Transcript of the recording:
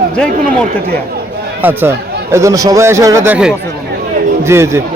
যে কোনো মুহূর্তে টিয়া। আচ্ছা, এই জন্য সবাই এসে ওটা দেখে। জি জি।